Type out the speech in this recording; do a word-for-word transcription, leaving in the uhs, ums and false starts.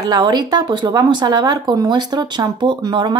La horita, pues lo vamos a lavar con nuestro champú normal.